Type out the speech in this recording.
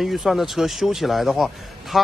预算的车修起来的话，它。